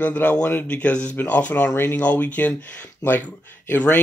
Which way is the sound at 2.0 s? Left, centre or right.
Left.